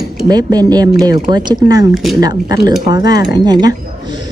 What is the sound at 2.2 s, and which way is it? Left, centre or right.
Speech, centre.